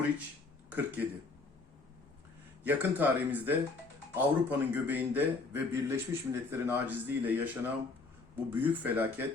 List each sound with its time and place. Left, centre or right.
0.7 s speech: centre
2.6 s a man's voice: centre